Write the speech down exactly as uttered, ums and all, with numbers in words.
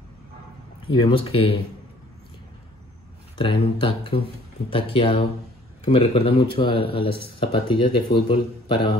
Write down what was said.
Y vemos que traen un taco, un taqueado que me recuerda mucho a, a las zapatillas de fútbol para.